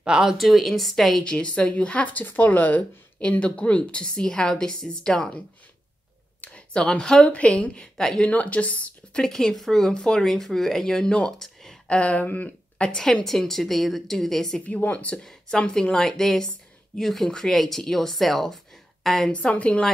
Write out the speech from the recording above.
But I'll do it in stages, so you have to follow in the group to see how this is done. So I'm hoping that you're not just flicking through and following through and you're not attempting to do this. If you want something like this, you can create it yourself. And something like